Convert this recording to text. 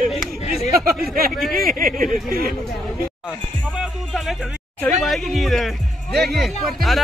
छवि भाई की खीर है। देखिए। अरे।